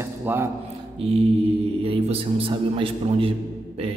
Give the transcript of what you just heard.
Lá e aí você não sabe mais para onde.